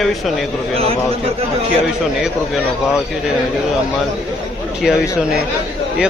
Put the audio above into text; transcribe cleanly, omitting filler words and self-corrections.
2801 રૂપિયાનો ભાવ છે. 2801 રૂપિયાનો ભાવ છે. તમે જોજો, આ માલ 2801.